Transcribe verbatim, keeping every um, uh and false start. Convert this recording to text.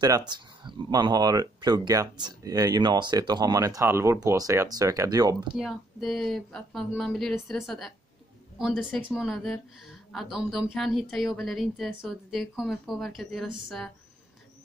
Att man har pluggat gymnasiet, då har man ett halvår på sig att söka ett jobb. Ja, det är att man, man blir stressad under sex månader. Att om de kan hitta jobb eller inte, så det kommer påverka deras.